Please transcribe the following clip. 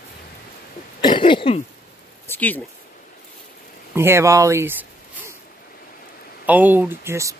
Excuse me. You have all these old, just